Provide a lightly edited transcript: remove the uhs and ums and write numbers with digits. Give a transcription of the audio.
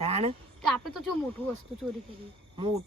તાણ. તો આપણે તો જો મોટું વસ્તુ ચોરી કરી. મોટું.